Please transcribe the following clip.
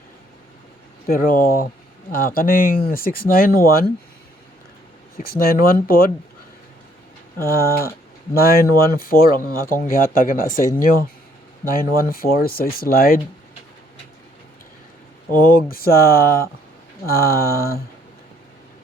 Pero kaning 691, 691 pod, 914 ang akong gihatag na sa inyo. 914 sa slide. Og sa